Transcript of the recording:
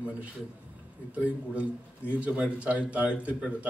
മനുഷ്യൻ ഇത്രയും കൂടുതൽ നീചമായിട്ട് താഴ്ത്തപ്പെടു.